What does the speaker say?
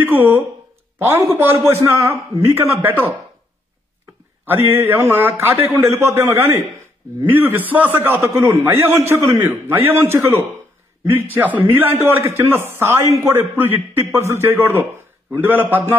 మీకు పాముకు పాలు పోసిన మీకన్నా బెటర్. అది ఏమన్నా కాటేయకుండా వెళ్ళిపోద్దేమో కానీ మీరు విశ్వాసఘాతకులు, నయవంచకులు. మీరు నయవంచకులు. మీకు అసలు మీలాంటి వాళ్ళకి చిన్న సాయం కూడా ఎప్పుడు ఎట్టి పరిస్థితులు చేయకూడదు. 2014.